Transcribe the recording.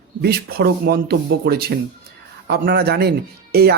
বিস্ফোরক মন্তব্য করেছেন। আপনারা জানেন, এই